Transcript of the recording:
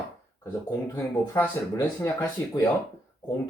그래서 공통분모 플러스를 물론 생략할 수 있고요.